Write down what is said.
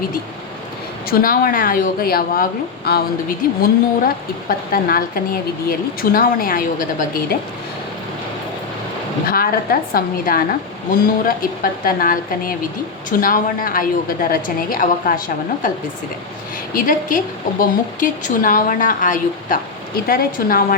ವಿಧಿ. ಚುನಾವಣಾ ಆಯೋಗ ಯಾವಾಗಲೂ ಆ ಒಂದು ವಿಧಿ 324ನೆಯ ವಿಧಿಯಲ್ಲಿ ಚುನಾವಣೆ ಆಯೋಗದ ಬಗ್ಗೆ ಇದೆ. ಭಾರತ ಸಂವಿಧಾನ 324ನೆಯ ವಿಧಿ ಚುನಾವಣಾ ಆಯೋಗದ ರಚನೆಗೆ ಅವಕಾಶವನ್ನು ಕಲ್ಪಿಸಿದೆ. ಇದಕ್ಕೆ ಒಬ್ಬ ಮುಖ್ಯ ಚುನಾವಣಾ ಆಯುಕ್ತ, ಇತರೆ ಚುನಾವಣಾ.